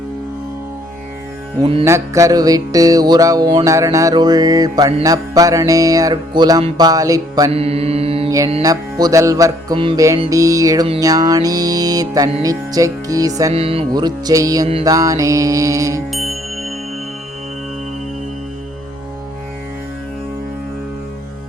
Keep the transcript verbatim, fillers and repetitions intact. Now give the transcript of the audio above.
உண்ணக் கருவிட்டு உறவோணருள் பண்ணப்பரணே அருட்குலம் பாலிப்பன் எண்ணப் புதல்வர்க்கும் வேண்டி இழும் ஞானி தன்னிச்சைக்கீசன் உருச்செய்யுந்தானே.